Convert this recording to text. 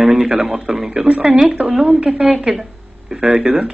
مني كلام أكتر من كده، صح؟ مستنياك تقول لهم كفاية كده. كفاية كده.